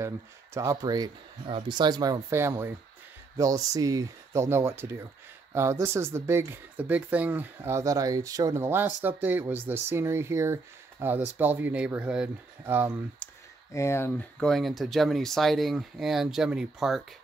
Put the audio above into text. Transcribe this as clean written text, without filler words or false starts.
To operate, besides my own family, they'll know what to do. This is the big thing that I showed in the last update was the scenery here, this Bellevue neighborhood, and going into Gemini Siding and Gemini Park.